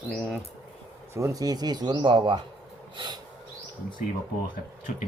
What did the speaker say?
1 04 40 บ่วะ 04 บ่ปูครับ ชุด